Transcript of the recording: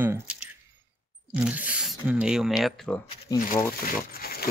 Um meio metro, ó, em volta do